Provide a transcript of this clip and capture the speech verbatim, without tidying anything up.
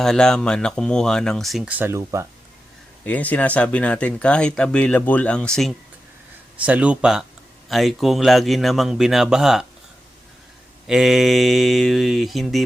Halaman na kumuha ng zinc sa lupa. Ayan sinasabi natin, kahit available ang zinc sa lupa, ay kung lagi namang binabaha, eh hindi.